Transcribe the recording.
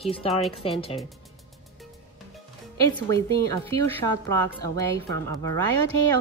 Historic Center. It's within a few short blocks away from a variety of